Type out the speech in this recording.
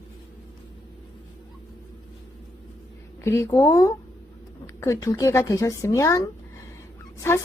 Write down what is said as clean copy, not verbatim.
그리고 그 두 개가 되셨으면